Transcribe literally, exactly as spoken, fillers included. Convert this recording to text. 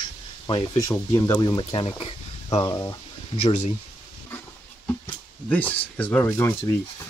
My official B M W mechanic uh, jersey. This is where we're going to be.